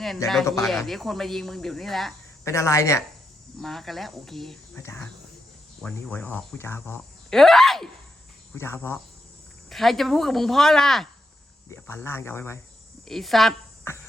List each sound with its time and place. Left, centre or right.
0.0 s a woman's voice: centre